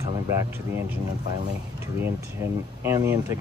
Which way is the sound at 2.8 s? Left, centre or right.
Centre.